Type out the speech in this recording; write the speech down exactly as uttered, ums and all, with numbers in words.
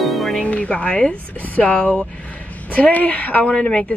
Good morning, you guys. So today I wanted to make this